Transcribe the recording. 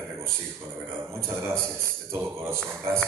Regocijo, la verdad. Muchas gracias de todo corazón. Gracias.